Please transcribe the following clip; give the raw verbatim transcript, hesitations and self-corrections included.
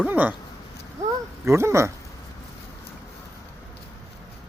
Gördün mü? Gördün mü?